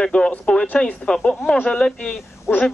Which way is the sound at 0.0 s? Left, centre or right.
Centre.